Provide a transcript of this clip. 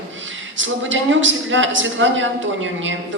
Слободянюк Світлані Антонівні.